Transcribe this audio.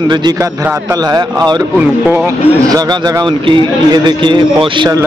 जी का धरातल है और उनको जगह जगह उनकी ये देखिए पोस्टर।